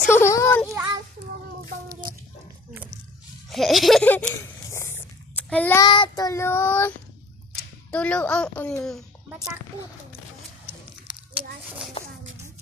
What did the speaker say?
Soon. Iaswang mo banggit. Hala, tulo. Tulo ang ano. Matakot. Iaswang ka na.